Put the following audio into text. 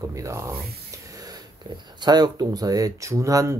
겁니다. 사역동사에 준한.